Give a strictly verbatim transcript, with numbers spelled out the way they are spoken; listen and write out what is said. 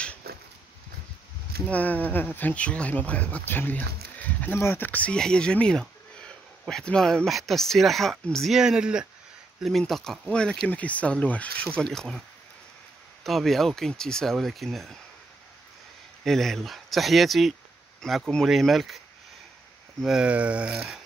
ما فهمتش والله، ما بغات تفهم ليا. عندنا مناطق سياحية جميلة، واحد محطة استراحة مزيانه للمنطقة، ولكن ما كيستغلوهاش. شوف الاخوان، طبيعة وكاين اتساع، ولكن لا اله الا الله. تحياتي معكم مولاي مالك. ما.